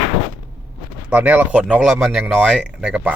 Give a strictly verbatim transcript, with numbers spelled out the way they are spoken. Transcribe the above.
ตอนนี้เราขนนกแล้วมันยังน้อยในกระเป๋า